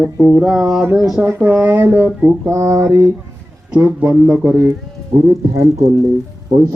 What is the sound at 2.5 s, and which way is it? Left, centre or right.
Speech, right.